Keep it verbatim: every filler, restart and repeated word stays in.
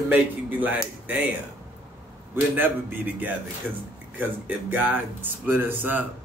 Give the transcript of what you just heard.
Make you be like, damn, we'll never be together. Cause, cause if God split us up,